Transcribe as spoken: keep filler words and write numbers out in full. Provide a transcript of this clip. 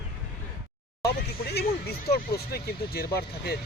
পাবো কি করে, এমন বিস্তর প্রশ্নই কিন্তু জেরবার থাকে।